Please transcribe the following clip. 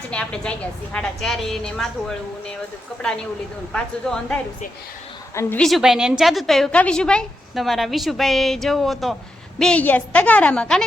ને આપણે જાગ્યા છીએ 4:30 ને માથું વળવું ને બધું કપડાં ને એવું લીધું ને પાછું જો અંધાર્યું છે. અને વિશુભાઈ ને એને જાદુભાઈ કા વિશુભાઈ, તમારા વિશુભાઈ જવો તો બે ગયા છે તગારામાં કાને.